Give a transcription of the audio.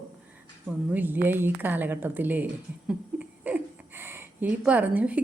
ഒന്നുമില്ല ഈ കാലഘട്ടത്തിലേ. ഈ പറഞ്ഞു.